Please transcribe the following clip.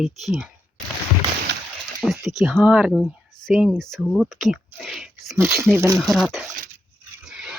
Ось такі гарні, сині, солодкі, смачний виноград.